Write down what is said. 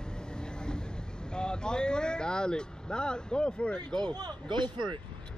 Clear? Dale. Nah, go for it. Go. Go for it.